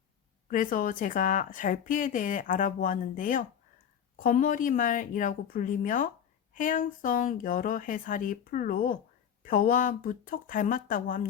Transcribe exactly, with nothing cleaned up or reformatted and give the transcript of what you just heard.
그래서 제가 잘피에 대해 알아보았는데요. 거머리말이라고 불리며 해양성 여러 해살이 풀로 벼와 무척 닮았다고 합니다.